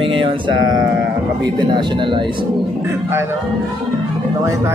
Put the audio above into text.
Ngayon sa Cavite National High School. Ano? Ito ngayon tayo.